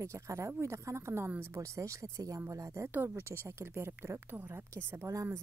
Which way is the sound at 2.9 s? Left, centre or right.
Right.